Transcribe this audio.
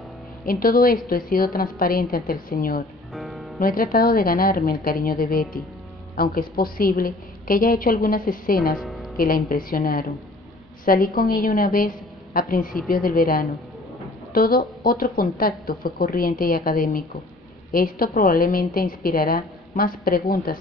En todo esto he sido transparente ante el Señor. No he tratado de ganarme el cariño de Betty, aunque es posible que haya hecho algunas escenas que la impresionaron. Salí con ella una vez a principios del verano. Todo otro contacto fue corriente y académico. Esto probablemente inspirará más preguntas.